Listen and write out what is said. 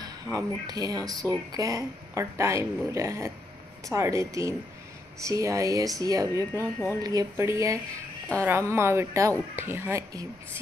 हम उठे हैं सो के और टाइम हो रहा है 3:30। सिया आई है, सिया भी अपना फोन लिए पड़ी है और हम माँ बेटा उठे हैं।